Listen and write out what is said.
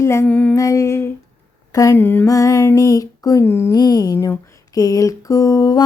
കൺമണി കുഞ്ഞിനു കേൾക്കുവാൻ.